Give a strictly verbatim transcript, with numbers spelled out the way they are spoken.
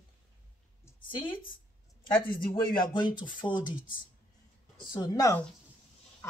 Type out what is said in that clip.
See it? That is the way you are going to fold it. So now.